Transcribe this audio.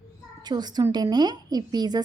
చూస్తుంటేనే ఈ పిజ్జా.